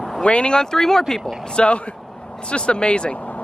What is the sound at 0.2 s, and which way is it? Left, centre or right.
Speech, left.